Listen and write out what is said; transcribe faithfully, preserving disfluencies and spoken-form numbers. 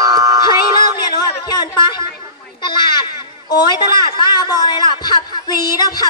เฮ้ยเลิกเรียนแล้วอะไปเที่ยวกันปะ ตลาด โอ้ยตลาดบ้าบอเลยล่ะ ผับซีนะผับ